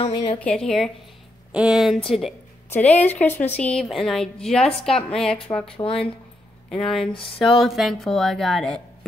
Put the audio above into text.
Domino Kid here, and today is Christmas Eve, and I just got my Xbox One, and I'm so thankful I got it.